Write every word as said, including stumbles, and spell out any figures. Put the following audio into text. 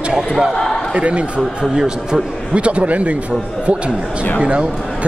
Talked about it ending for, for years. For we talked about it ending for fourteen years, Yeah. you know?